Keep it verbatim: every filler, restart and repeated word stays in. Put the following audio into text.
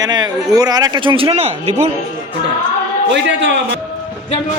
এখানে ওর আর একটা চোঙ ছিল না দীপুর? ওইটাই তো।